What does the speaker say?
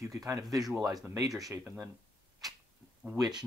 You could kind of visualize the major shape and then which